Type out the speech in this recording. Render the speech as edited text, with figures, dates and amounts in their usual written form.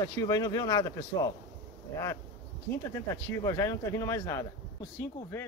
Tentativa aí não veio nada, pessoal. É a quinta tentativa já e não tá vindo mais nada. 5 vezes.